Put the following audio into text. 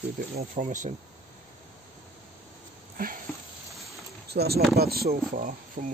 Be a bit more promising. So that's not bad so far from